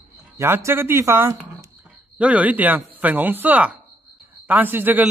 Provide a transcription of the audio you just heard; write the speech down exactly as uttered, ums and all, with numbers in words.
然后这个地方又有一点粉红色啊，但是这个。